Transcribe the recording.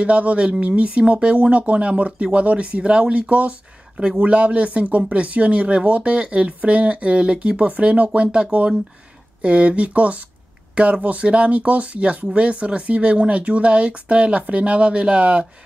Dado del mismísimo P1 con amortiguadores hidráulicos regulables en compresión y rebote. El equipo de freno cuenta con discos carbocerámicos y a su vez recibe una ayuda extra en la frenada de la